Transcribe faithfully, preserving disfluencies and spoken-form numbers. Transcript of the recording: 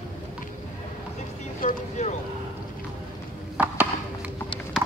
Sixteen serving zero.